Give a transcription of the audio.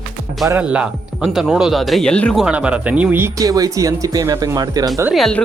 ಬರಲ್ಲ ಅಂತ ನೋಡೋದಾದರೆ ಎಲ್ರಿಗೂ ಹಣ ಬರುತ್ತೆ. ನೀವು eKYC NCPI mapping ಮಾಡ್ತೀರಾ ಅಂತಂದರೆ ಎಲ್ರಿಗೂ.